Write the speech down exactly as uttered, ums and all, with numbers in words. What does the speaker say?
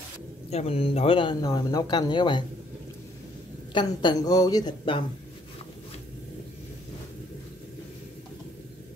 Giờ mình đổi ra nồi mình nấu canh nha các bạn. Canh tần ô với thịt bằm.